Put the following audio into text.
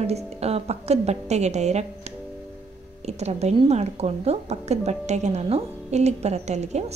ನೋಡಿ, ಪಕ್ಕದ ಬಟ್ಟೆಗೆ ಡೈರೆಕ್ಟ್ ಈ ಥರ ಬೆಂಡ್ ಮಾಡಿಕೊಂಡು ಪಕ್ಕದ ಬಟ್ಟೆಗೆ ನಾನು ಎಲ್ಲಿಗೆ ಬರುತ್ತೆ ಅಲ್ಲಿಗೆ.